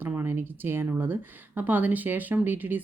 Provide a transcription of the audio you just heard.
മാത്രമാണ് എനിക്ക് ചെയ്യാനുള്ളത്. അപ്പോൾ അതിന് ശേഷം DTDC.